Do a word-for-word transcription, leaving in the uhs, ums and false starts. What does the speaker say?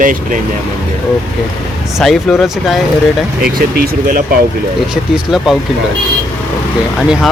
Best range आहे म्हणजे. Okay, Sai फ्लोराचं काय रेट आहे? एकशे तीस रुपयाला पाव किलो आहे. एकशे तीसला पाव किलो आहे. ओके, आणि हा?